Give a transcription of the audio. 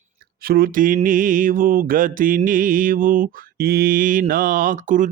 శృతి నీవు గతి నీవు ఈ నా.